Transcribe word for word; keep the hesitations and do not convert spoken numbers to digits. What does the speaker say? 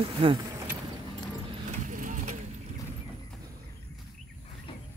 হ্যাঁ।